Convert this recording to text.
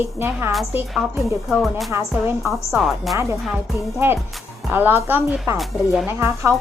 นะคะ Six of Pentacles นะคะ Seven of Swords นะ The High Priestess แล้วก็มี 8 เหรียญนะคะเขา